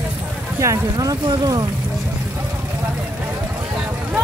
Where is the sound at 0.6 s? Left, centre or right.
Right.